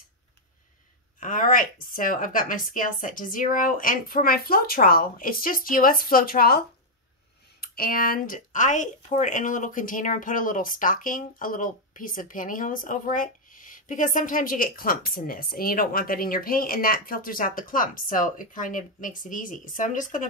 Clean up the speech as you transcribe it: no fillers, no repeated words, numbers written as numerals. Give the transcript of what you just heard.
All right, so I've got my scale set to 0. And for my Floetrol, it's just US Floetrol. And I pour it in a little container and put a little stocking, a little piece of pantyhose over it, because sometimes you get clumps in this and you don't want that in your paint, and that filters out the clumps. So it kind of makes it easy. So I'm just going to